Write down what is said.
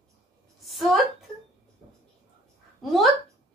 सुत, मुत।